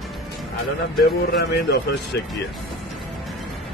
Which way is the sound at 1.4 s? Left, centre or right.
Left.